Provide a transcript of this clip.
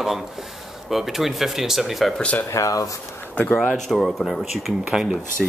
Of them, well, between 50 and 75% have the garage door opener, which you can kind of see.